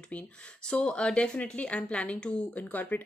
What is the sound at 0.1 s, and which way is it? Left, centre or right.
Speech, centre.